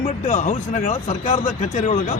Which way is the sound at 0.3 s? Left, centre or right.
Left.